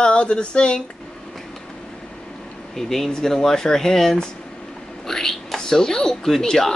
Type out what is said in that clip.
To the sink. Hey, Dane's gonna wash her hands. Soap, good job.